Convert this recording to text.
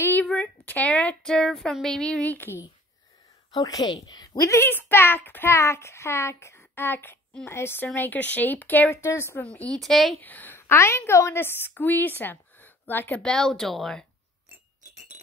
Favorite character from Baby Riki. Okay, with these backpack hack Mr. Maker shape characters from Ite, I am going to squeeze them like a bell door.